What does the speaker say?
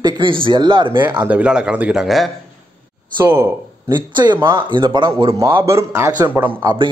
Technicians எல்லாருமே அந்த விழாவில் கலந்துக்கிட்டாங்க. ஸோ நிச்சயமாக இந்த படம் ஒரு மாபெரும் ஆக்ஷன் படம்.